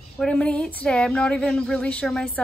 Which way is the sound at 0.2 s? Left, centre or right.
Centre.